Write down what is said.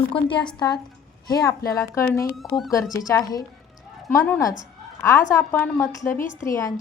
कोणकोणते असतात हे आपल्याला कळणे खूप गरजेचे आहे. म्हणूनच आज आपण मतलबी स्त्रियांच्या.